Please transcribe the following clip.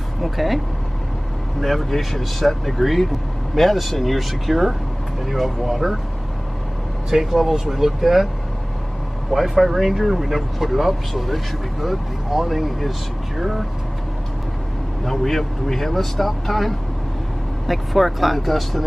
Okay. Navigation is set and agreed. Madison, you're secure and you have water. Tank levels we looked at. WiFiRanger, we never put it up, so that should be good. The awning is secure. Now do we have a stop time? Like 4 o'clock.